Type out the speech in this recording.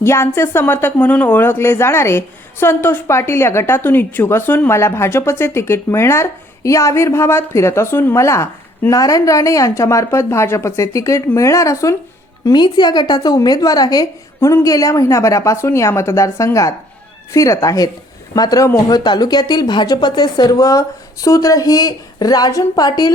यांचे समर्थक म्हणून ओळखले जाणारे संतोष पाटील या गटातून इच्छुक असून मला भाजपचे तिकीट मिळणार या आविर्भावात फिरत असून मला नारायण राणे यांच्यामार्फत भाजपचे तिकीट मिळणार असून मीच या गटाचा उमेदवार आहे म्हणून गेल्या महिनाभरापासून या मतदारसंघात फिरत आहेत. मात्र मोहोळ तालुक्यातील भाजपचे सर्व सूत्र ही राजन पाटील.